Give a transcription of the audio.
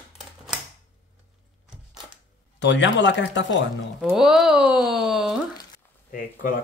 Togliamo la carta forno. Oh! Eccola.